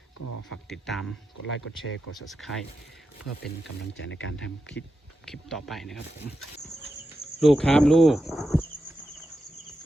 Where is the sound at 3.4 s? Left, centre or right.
Left.